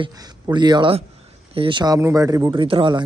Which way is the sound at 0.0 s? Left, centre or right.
Centre.